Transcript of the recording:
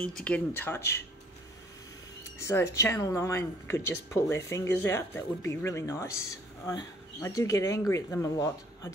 Need to get in touch. So if Channel 9 could just pull their fingers out, that would be really nice. I do get angry at them a lot. I